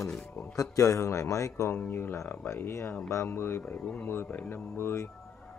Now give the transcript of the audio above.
Mình cũng thích chơi hơn này mấy con như là 730, 740, 750.